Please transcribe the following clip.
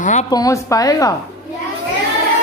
वहां पहुंच पाएगा?